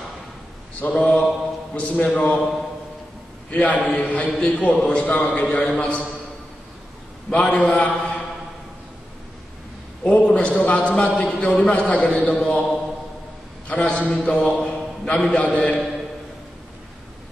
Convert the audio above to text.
その娘の部屋に入っていこうとしたわけであります。周りは多くの人が集まってきておりましたけれども、悲しみと涙で。